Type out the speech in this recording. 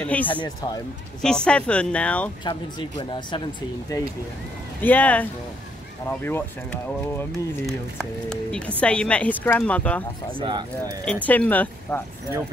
In 10 years' time, he's 7 now. Champions League winner, 17, debut. Yeah. Arsenal. And I'll be watching like, oh, Emilio T. You can say you met his grandmother. That's what I mean, yeah. In Teignmouth. That's, yeah.